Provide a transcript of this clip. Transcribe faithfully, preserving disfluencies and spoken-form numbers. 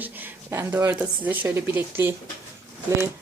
Ben de orada size şöyle bileklikli.